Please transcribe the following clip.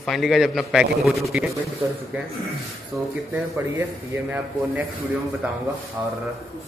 Finally guys अपना packing हो चुकी है, पेमेंट कर चुके हैं। तो कितने में पड़ी है ये मैं आपको नेक्स्ट वीडियो में बताऊंगा। और।